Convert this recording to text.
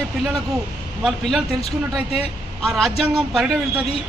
పిల్లలకు వాళ్ళ పిల్లలు తెలుసుకున్నట్టయితే ఆ రాజ్యాంగం పరిడ వెళ్తుంది.